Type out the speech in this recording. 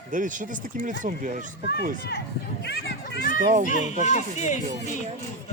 Давид, что ты с таким лицом бегаешь? Успокойся. Устал, да, ну так что ты сделал?